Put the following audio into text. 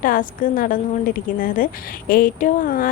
Task നടന്നുകൊണ്ടിരിക്കുന്നത്. ഏറ്റവും